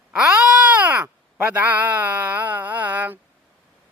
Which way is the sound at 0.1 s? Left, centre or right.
Centre.